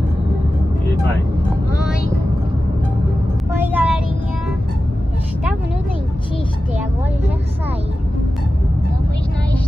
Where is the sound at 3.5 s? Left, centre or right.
Centre.